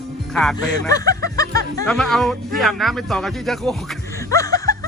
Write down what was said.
ขาดไปนะ แล้วมาเอาที่อาบน้ำไปต่อกับที่ชักโครก